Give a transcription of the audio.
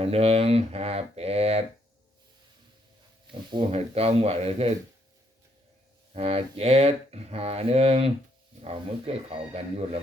1 58 ปู่ให้ต่องวดเลยคือ 57 51 เอามันคือเข้ากันอยู่ละ